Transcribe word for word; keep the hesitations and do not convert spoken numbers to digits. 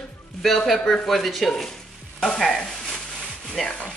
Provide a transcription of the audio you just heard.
Bell pepper for the chili. Okay, now.